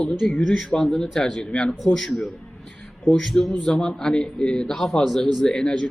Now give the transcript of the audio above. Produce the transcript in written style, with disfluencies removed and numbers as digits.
Olunca yürüyüş bandını tercih ediyorum. Yani koşmuyorum. Koştuğumuz zaman hani daha fazla hızlı enerji.